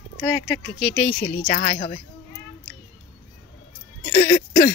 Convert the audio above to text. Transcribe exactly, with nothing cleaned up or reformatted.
তবে একটা কেটেই ফেলি, যা হয় হবে।